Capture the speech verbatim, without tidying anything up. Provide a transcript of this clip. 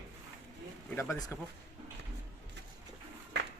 ఈ డబ్బా తీసుకపో.